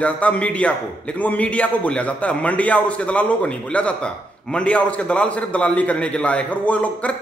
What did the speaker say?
जाता मीडिया को, लेकिन वो मीडिया को बोला जाता है, मंडिया और उसके दलालों को नहीं बोला जाता। मंडिया और उसके दलाल सिर्फ दलाली करने के लायक है और वो लोग।